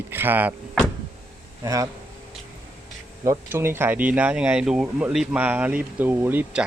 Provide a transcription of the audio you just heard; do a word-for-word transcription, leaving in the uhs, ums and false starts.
ขาด นะครับ รถช่วงนี้ขายดีนะ ยังไงดูรีบมารีบดูรีบจัด